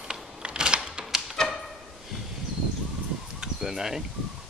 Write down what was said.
Lanai.